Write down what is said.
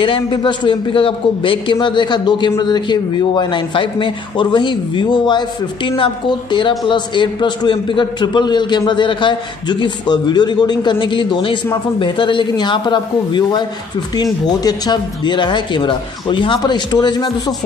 13 MP plus 2 MP का आपको back camera देखा, दो कैमरा देखिए Vivo Y95 में। और वहीं Vivo Y15 में आपको 13 plus 8 plus 2 MP का triple real camera दे रखा है, जो कि वीडियो रिकॉर्डिंग करने के लिए दोनों ही स्मार्टफोन बेहतर है, लेकिन यहाँ पर आपको Vivo Y15 बहुत ही अच्छा दे रहा है कैमरा। और यहाँ पर स्टोरेज में दोस्तों।